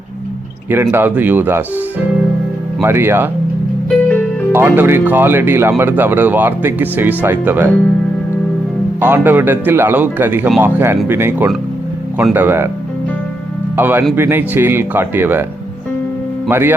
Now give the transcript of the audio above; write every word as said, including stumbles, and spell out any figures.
இரண்டாவது யூதாஸ். மரியா ஆண்டவரின் காலடியில் அமர்ந்து அவரது வார்த்தைக்கு செவி சாய்த்தவர். ஆண்டவரிடத்தில் அளவுக்கு அதிகமாக அன்பினை கொண்டவர். அவ்வன்பினை செயலில் காட்டியவர். மரியா.